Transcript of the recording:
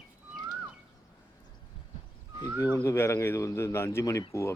இது வந்து வேறங்க. இது வந்து இந்த 5 மணி பூ.